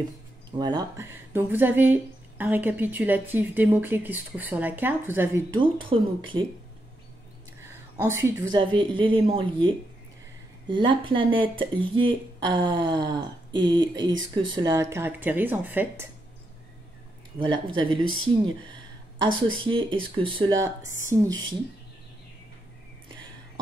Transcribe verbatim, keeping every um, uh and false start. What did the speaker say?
Voilà. Donc vous avez un récapitulatif des mots-clés qui se trouvent sur la carte. Vous avez d'autres mots-clés. Ensuite, vous avez l'élément lié, la planète liée à et, et ce que cela caractérise en fait. Voilà, vous avez le signe associé et ce que cela signifie.